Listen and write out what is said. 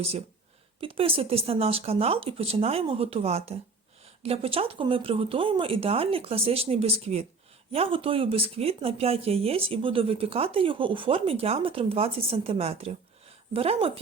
Підписуйтесь на наш канал і починаємо готувати. Для початку ми приготуємо ідеальний класичний бисквіт. Я готую бисквіт на 5 яєць і буду випікати його у формі діаметром 20 см. Беремо